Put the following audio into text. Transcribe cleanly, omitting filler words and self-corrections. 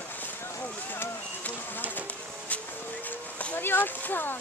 What do you want?